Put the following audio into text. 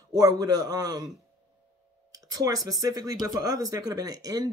or with a Taurus specifically, but for others, there could have been an